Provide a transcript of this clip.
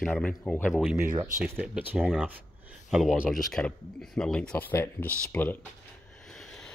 You know what I mean? I'll have a wee measure up, see if that bit's long enough. Otherwise I'll just cut a length off that and just split it.